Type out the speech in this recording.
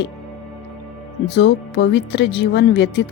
जो पवित्र जीवन व्यतीत.